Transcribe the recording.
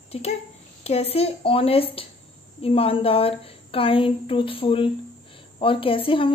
ठीक है, कैसे ऑनेस्ट, ईमानदार, काइंड, ट्रूथफुल, और कैसे हम।